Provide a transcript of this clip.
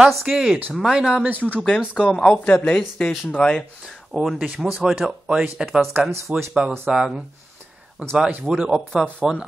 Was geht? Mein Name ist YouTube Gamescom auf der PlayStation 3 und ich muss heute euch etwas ganz Furchtbares sagen. Und zwar, ich wurde Opfer von